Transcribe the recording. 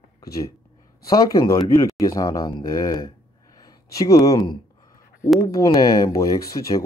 그지? 사각형 넓이를 계산하라는데 지금 5분의 뭐 x제곱.